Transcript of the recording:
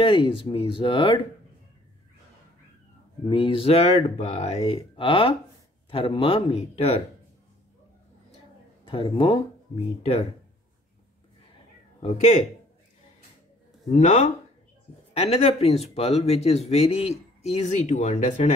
Is measured by a thermometer. Okay. Now another principle which is very easy to understand.